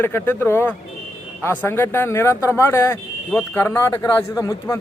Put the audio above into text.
ಕಟ್ಟಿದ್ರು. ಆ ಸಂಘಟನೆ ನಿರಂತರ ಮಾಡಿ ಇವತ್ತು ಕರ್ನಾಟಕ ರಾಜ್ಯದ ಮುಖ್ಯಮಂತ್ರಿ.